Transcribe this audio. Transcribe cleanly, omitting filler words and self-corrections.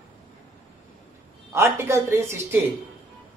Article 360.